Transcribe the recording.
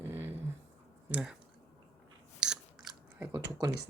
네. 이거 조건이 있습니다.